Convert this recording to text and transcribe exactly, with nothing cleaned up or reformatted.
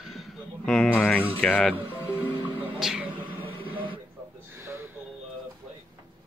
Oh my god.